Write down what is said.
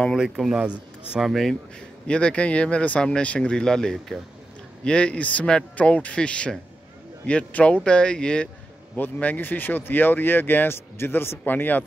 अस्सलाम सामीन, ये देखें, ये मेरे सामने शंग्रीला लेक है। ये इसमें ट्राउट फिश है, ये ट्राउट है, ये बहुत महंगी फ़िश होती है और ये अगेंस्ट जिधर से पानी आता।